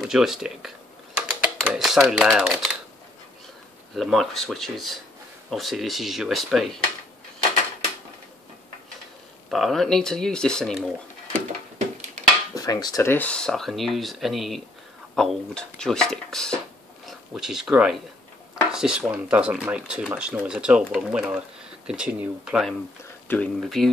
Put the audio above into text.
Joystick, but it's so loud, the microswitches. Obviously this is USB, but I don't need to use this anymore. Thanks to this, I can use any old joysticks, which is great. This one doesn't make too much noise at all, and when I continue playing, doing